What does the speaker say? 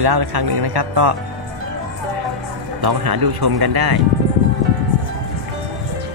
แล้วครั้งหนึ่งนะครับ ก็ ลองหาดูชมกันได้